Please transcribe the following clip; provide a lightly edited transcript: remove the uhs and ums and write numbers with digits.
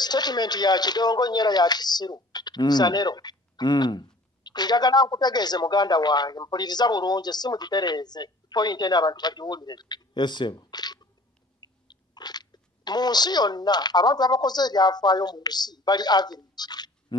Statement ya kidongo nyera ya kisiru. Sanero. Njagala nkutegeeze muganda wange, mpuliriza bulungi, essimu gitereeze, point eno abantu bagiwulire. Esebo. Mu nsi yonna abantu abakoze ebyafaayo mu nsi bali average.